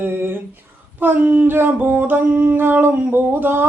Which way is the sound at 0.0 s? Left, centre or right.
Right.